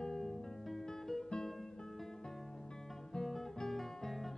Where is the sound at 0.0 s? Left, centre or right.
Centre.